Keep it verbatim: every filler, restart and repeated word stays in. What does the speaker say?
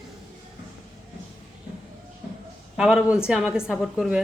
আবারও বলছি, আমাকে সাপোর্ট করবে।